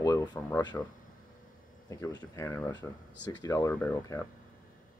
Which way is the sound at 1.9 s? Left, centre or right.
Centre.